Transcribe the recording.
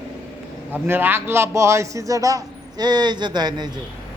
আপনার আগলা বহাইছি যেটা, এই যে দেখেন, এই যে।